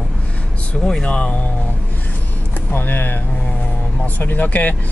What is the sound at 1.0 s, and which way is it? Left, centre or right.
Speech, left.